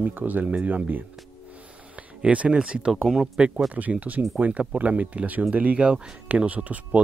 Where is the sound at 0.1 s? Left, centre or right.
Right.